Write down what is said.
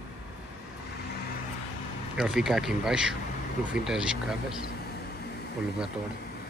Ele fica aqui embaixo, no fim das escadas, o elevator.